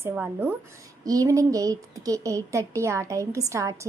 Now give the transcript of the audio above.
వాళ్ళు ఈవినింగ్ 8కి 8:30 ఆ టైంకి స్టార్ట్.